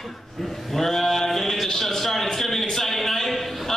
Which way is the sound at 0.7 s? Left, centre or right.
Centre.